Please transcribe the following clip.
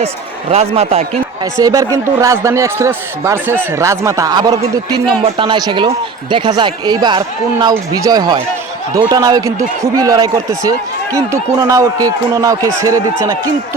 রাজমাতা। কিন্তু এবার কিন্তু রাজধানী এক্সপ্রেস ভার্সেস রাজমাতা আবারও কিন্তু 3 নম্বর টানা এসে গেল। দেখা যাক এইবার কোন নাও বিজয় হয়। দুটা নাও কিন্তু খুবই লড়াই করতেছে, কিন্তু কোনো নাওকে ছেড়ে দিচ্ছে না। কিন্তু।